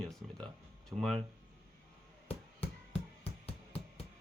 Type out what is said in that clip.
이었습니다. 정말.